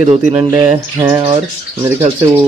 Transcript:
2-3 अंडे हैं और मेरे ख्याल से वो।